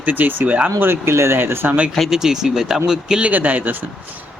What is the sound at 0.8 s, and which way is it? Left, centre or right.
Speech, right.